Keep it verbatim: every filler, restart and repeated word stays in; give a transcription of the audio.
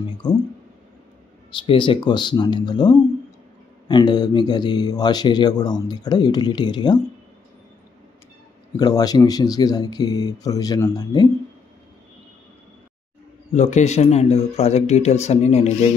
మీకు స్పేస్ ఎక్కువ వస్తుందండి ఇందులో. అండ్ మీకు అది వాష్ ఏరియా కూడా ఉంది ఇక్కడ, యూటిలిటీ ఏరియా. ఇక్కడ వాషింగ్ మిషన్స్కి దానికి ప్రొవిజన్ ఉందండి. Location and project details అన్నీ నేను ఇదే.